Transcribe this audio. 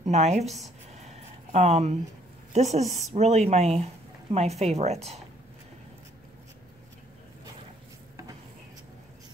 knives. This is really my favorite.